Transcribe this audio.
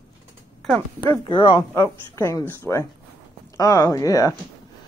Come, good girl. Oh, she came this way. Oh, yeah.